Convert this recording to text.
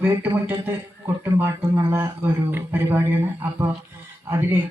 വീട്ടുമുറ്റത്ത് കൊട്ടും പാട്ടും എന്നുള്ള ഒരു പരിപാടിയാണ്. അപ്പോൾ അതിലേക്ക്.